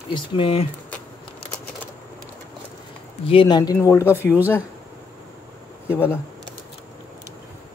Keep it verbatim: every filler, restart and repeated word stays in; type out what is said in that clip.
इसमें ये nineteen volt का फ्यूज़ है, ये वाला।